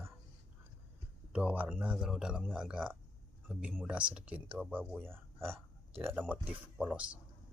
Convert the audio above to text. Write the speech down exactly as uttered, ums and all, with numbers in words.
Dua warna, kalau dalamnya agak lebih muda sedikit untuk abu-abunya. Ah, tidak ada motif, polos.